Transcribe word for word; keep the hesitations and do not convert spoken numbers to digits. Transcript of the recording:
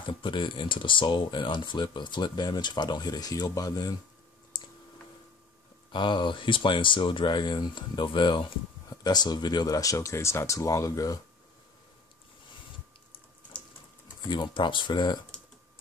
I can put it into the soul and unflip a flip damage if I don't hit a heal by then. Uh, he's playing Seal Dragon Novell. That's a video that I showcased not too long ago. I give him props for that.